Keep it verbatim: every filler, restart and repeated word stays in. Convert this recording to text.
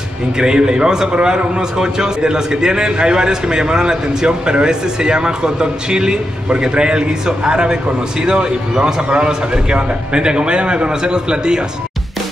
Increíble. Y vamos a probar unos hochos de los que tienen. Hay varios que me llamaron la atención, pero este se llama hot dog chili porque trae el guiso árabe conocido y pues vamos a probarlos a ver qué onda. Vente, acompáñame a conocer los platillos.